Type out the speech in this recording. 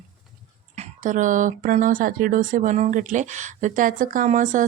तर प्रणवसाठी डोसे बनवून घेतले. तर त्याचं काम असं.